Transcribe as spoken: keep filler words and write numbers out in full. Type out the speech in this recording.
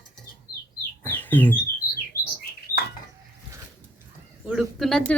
ఉడుకుతున్నది.